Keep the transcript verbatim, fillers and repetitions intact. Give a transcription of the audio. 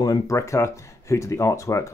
Norman Brecker, who did the artwork.